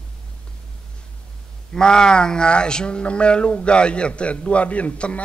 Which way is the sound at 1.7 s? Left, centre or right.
Centre.